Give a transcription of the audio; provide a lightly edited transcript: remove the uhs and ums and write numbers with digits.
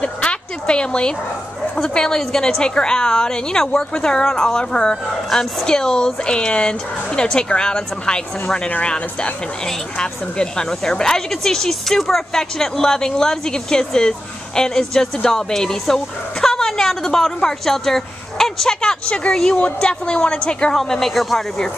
An active family. The family is going to take her out and, you know, work with her on all of her skills and, you know, take her out on some hikes and running around and stuff and have some good fun with her. But as you can see, she's super affectionate, loving, loves to give kisses, and is just a doll baby. So come on down to the Baldwin Park Shelter and check out Sugar. You will definitely want to take her home and make her part of your